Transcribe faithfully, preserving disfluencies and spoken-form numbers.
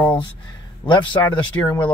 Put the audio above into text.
Left side of the steering wheel.